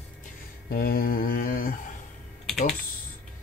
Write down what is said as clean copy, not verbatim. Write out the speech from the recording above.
Dos.